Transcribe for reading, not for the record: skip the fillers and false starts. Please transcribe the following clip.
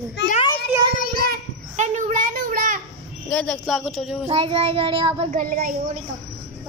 Guys ये नुबड़ा है, नुबड़ा नुबड़ा। Guys देख लो आपको चोरी। गाइस गाइस यहाँ पर घर लगाई वो नहीं।